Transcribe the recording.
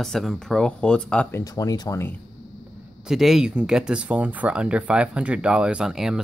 7 Pro holds up in 2020. Today you can get this phone for under $500 on Amazon.